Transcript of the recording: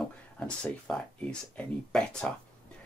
and see if that is any better.